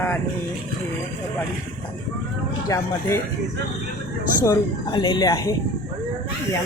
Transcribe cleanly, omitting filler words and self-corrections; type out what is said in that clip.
आणि हे कबाडी ठिकाण ज्यामध्ये स्वरूप आलेले आहे. या.